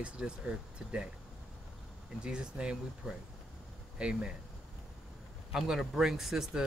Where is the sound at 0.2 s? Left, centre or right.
Centre.